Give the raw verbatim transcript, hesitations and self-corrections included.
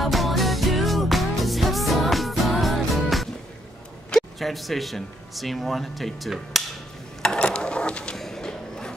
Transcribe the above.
I wanna do is have some fun. Transportation, scene one, take two.